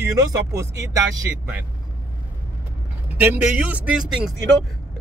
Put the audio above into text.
You no suppose eat that shit, man. Dem dey use these things, you know.